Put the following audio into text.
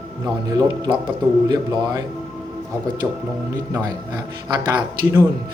นอนในรถล็อกประตูเรียบร้อย เอากระจกลงนิดหน่อยนะอากาศที่นู่น